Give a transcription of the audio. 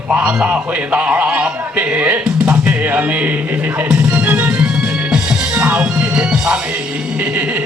বাধা হয়ে দাঁড়াবে তাকে আমি, কাউকে আমি।